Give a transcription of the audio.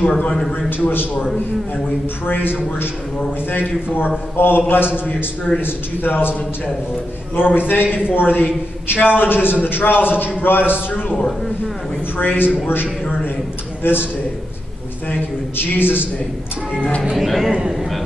Are going to bring to us, Lord. And we praise and worship you, Lord. We thank you for all the blessings we experienced in 2010, Lord. Lord, we thank you for the challenges and the trials that you brought us through, Lord. And we praise and worship your name this day. We thank you in Jesus' name. Amen. Amen.